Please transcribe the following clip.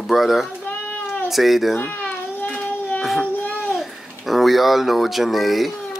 Brother, Tayden. And we all know Janae.